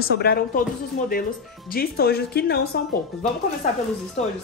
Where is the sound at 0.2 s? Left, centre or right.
Left.